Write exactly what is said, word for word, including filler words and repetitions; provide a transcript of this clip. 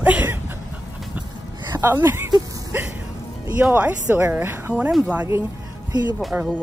Um, yo, I swear, when I'm vlogging, people are